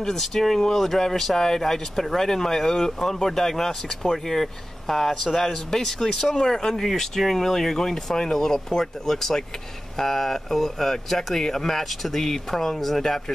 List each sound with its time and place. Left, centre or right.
0.1 s speech: centre
5.9 s speech: left